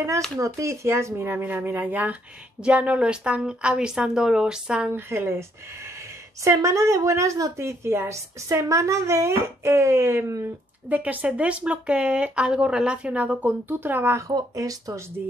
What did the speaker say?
Buenas noticias, mira, mira, mira, ya no lo están avisando los ángeles. Semana de buenas noticias, semana de que se desbloquee algo relacionado con tu trabajo estos días.